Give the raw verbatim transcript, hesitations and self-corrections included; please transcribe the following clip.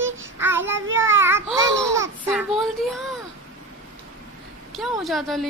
I love you आता नहीं लगता। फिर बोल दिया, क्या हो जाता।